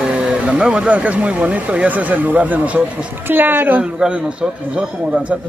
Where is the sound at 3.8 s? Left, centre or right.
Centre.